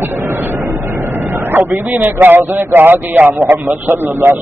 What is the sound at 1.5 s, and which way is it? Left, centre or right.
A man's voice, right.